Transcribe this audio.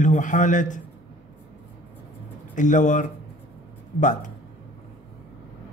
اللي هو حالة ال lower band.